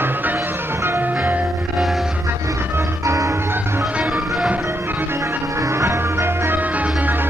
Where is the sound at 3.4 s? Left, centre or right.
Right.